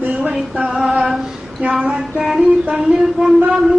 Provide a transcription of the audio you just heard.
வைத்தார். ஞானக்கனி தன்னில் கொண்டால்.